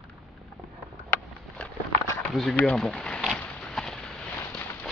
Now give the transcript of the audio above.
Proseguiamo.